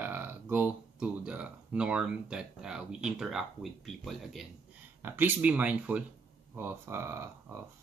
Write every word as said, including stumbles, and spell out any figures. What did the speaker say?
Uh, go to the norm that uh, we interact with people again. Uh, please be mindful of, uh, of.